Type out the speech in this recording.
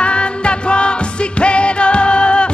And that walks the cradle.